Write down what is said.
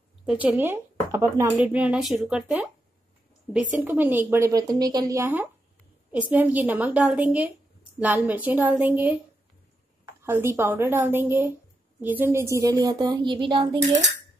तो चलिए अब अपना आमलेट बनाना शुरू करते हैं। बेसन को मैंने एक बड़े बर्तन में कर लिया है। इसमें हम ये नमक डाल देंगे, लाल मिर्चें डाल देंगे, हल्दी पाउडर डाल देंगे, ये जो हमने जीरा लिया था ये भी डाल देंगे।